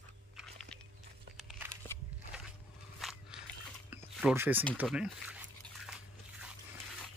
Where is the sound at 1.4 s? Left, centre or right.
Centre.